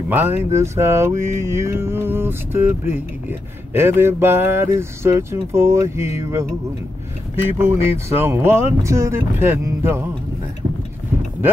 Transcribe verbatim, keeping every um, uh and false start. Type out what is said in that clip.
Remind us how we used to be. Everybody's searching for a hero. People need someone to depend on.